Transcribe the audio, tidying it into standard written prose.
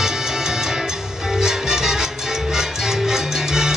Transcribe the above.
(no speech)